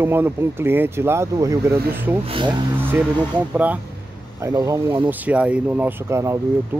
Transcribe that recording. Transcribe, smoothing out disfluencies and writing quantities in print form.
Filmando para um cliente lá do Rio Grande do Sul, né? Se ele não comprar, aí nós vamos anunciar aí no nosso canal do YouTube.